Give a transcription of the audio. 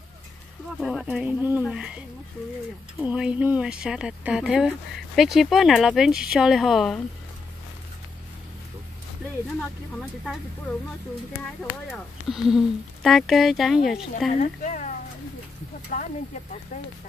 Ôi nó mà, ôi nó mà sao ta ta thế bé khi bữa nào là bên chỉ cho lại họ. Ta cơ chẳng giờ ta.